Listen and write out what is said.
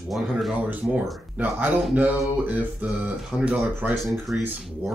$100 more. Now, I don't know if the $100 price increase